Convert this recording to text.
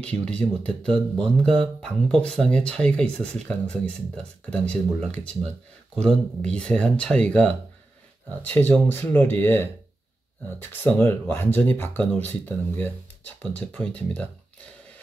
기울이지 못했던 뭔가 방법상의 차이가 있었을 가능성이 있습니다. 그 당시에 몰랐겠지만 그런 미세한 차이가 최종 슬러리의 특성을 완전히 바꿔놓을 수 있다는 게 첫 번째 포인트입니다.